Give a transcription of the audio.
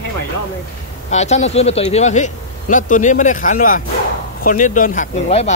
ให้ใหม่รอบเลย ช่างนักศูนย์ไปตรวจอีกทีว่าเฮ้ยน็อตตัวนี้ไม่ได้ขันว่ะ คนนี้โดนหัก100 บาท